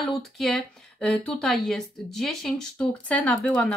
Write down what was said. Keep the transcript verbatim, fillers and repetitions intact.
Malutkie, tutaj jest dziesięć sztuk, cena była na